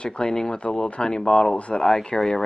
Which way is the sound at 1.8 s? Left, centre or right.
Centre.